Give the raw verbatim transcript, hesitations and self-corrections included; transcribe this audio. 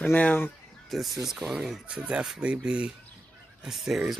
For now, this is going to definitely be a series.